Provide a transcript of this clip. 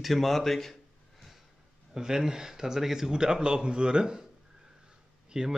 Thematik, wenn tatsächlich jetzt die Rute ablaufen würde. Hier haben wir